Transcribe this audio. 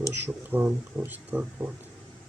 Нашу планку ось так от.